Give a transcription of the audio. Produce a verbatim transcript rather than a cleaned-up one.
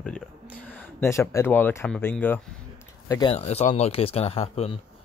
Video. Next up, Eduardo Camavinga. Again, it's unlikely it's going to happen.